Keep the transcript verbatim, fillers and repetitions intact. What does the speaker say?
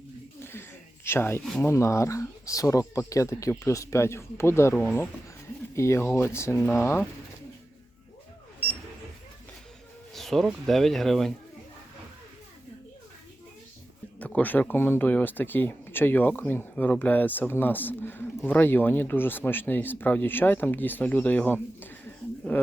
Чай Монарх сорок пакетиків плюс п'ять в подарунок. І його ціна сорок дев'ять гривень. Також рекомендую ось такий чайок. Він виробляється в нас в районі. Дуже смачний справді чай. Там дійсно люди його